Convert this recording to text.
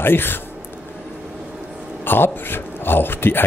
Reich, aber auch die